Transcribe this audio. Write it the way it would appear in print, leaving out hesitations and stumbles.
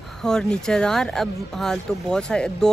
और नीचे जा। अब हाल तो बहुत सारे दो।